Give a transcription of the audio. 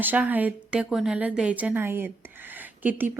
अशा आहेत त्या कोणालाच द्यायच्या नाही आहेत. किती.